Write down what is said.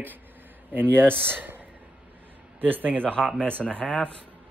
And yes, this thing is a hot mess and a half.